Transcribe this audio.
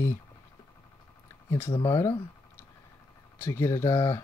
Into the motor to get it